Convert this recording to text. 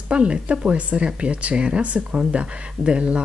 Spalletta può essere a piacere a seconda del